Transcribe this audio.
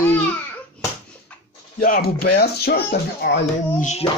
Ya bu beyaz şort da bir alemmiş ya.